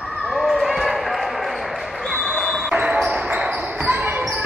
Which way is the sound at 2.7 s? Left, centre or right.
Right.